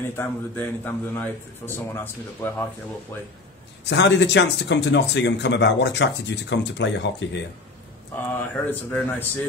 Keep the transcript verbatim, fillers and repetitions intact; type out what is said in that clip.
Any time of the day, any time of the night, if someone asks me to play hockey, I will play. So how did the chance to come to Nottingham come about? What attracted you to come to play your hockey here? Uh, I heard it's a very nice city.